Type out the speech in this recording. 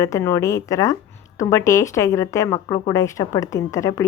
ನೋಡಿ, ಈ ಥರ ತುಂಬ ಟೇಸ್ಟಾಗಿರುತ್ತೆ, ಮಕ್ಕಳು ಕೂಡ ಇಷ್ಟಪಟ್ಟು ತಿಂತಾರೆ.